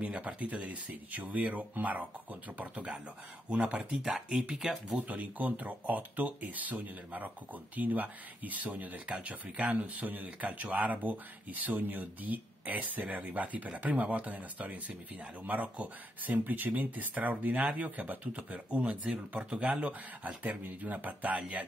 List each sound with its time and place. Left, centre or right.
0.0 s speech: right
4.0 s speech: centre
4.9 s speech: right
9.9 s speech: right
21.4 s speech: right